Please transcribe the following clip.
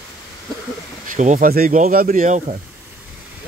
Acho que eu vou fazer igual o Gabriel, cara.